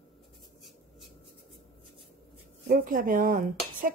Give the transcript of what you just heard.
이렇게 하면 색